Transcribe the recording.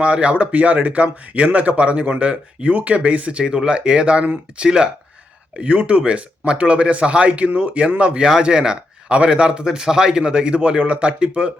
മാറി അവിടെ PR എടുക്കാം എന്നൊക്കെ പറഞ്ഞുകൊണ്ട് UK base ചെയ്തുള്ള ഏതാനും ചില യൂട്യൂബേഴ്സ് മറ്റുള്ളവരെ സഹായിക്കുന്നു എന്ന വ്യാജേന അവർ യഥാർത്ഥത്തിൽ സഹായിക്കുന്നത് ഇതുപോലെയുള്ള തട്ടിപ്പ്.